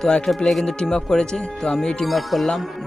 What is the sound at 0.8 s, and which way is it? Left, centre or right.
Speech, left.